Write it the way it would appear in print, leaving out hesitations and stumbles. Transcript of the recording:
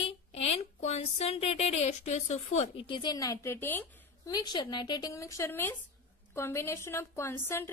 And concentrated H2SO4. It is a nitrating mixture. Nitrating mixture means combination of concentrated.